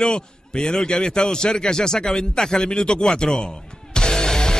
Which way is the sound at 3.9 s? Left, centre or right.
Left.